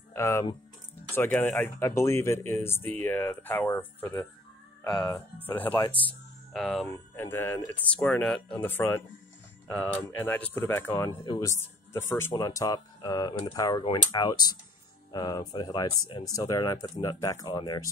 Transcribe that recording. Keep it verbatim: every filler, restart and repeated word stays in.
Um, so again, I, I believe it is the, uh, the power for the, uh, for the headlights. Um, and then it's a square nut on the front, um, and I just put it back on. It was the first one on top, uh, when the power going out, uh, for the headlights, and it's still there, and I put the nut back on there.